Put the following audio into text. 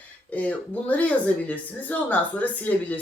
Bunları yazabilirsiniz ve ondan sonra silebilirsiniz.